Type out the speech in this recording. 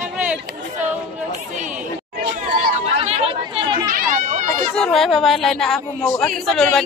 So we'll see. A ke se re ba line up mo, a ke se.